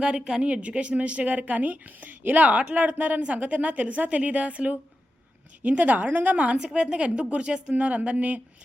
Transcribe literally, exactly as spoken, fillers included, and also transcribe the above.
గారికి కానీ, education minister గారికి కానీ ఇలా ఆటలాడుతున్నారన్న సంగతి నా తెలుసా తెలీదా అసలు? ఇంత దారుణంగా మానసిక వేదనకు ఎందుకు గురి చేస్తున్నారు అందరినీ?